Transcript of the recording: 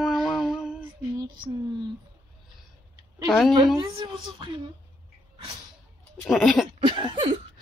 Sniff, sniff. Ah, non. C'est pour souffrir.